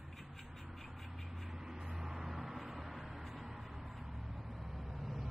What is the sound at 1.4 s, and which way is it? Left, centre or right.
Vehicle, centre.